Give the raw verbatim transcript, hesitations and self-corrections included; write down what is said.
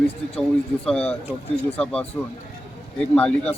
वीस ते चोवीस दिवसा चौतीस दिवसापासून एक मालिका.